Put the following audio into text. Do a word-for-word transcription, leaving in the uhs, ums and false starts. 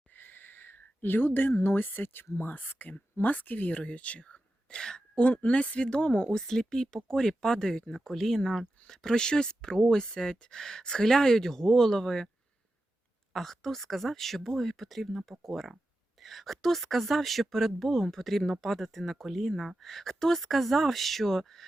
Люди носять маски, маски віруючих. У несвідомо, у сліпій покорі падають на коліна, про щось просять, схиляють голови. А хто сказав, що Богові потрібна покора? Хто сказав, що перед Богом потрібно падати на коліна? Хто сказав, що